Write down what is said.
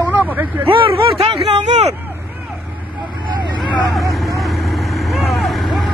Vur, vur tankla vur.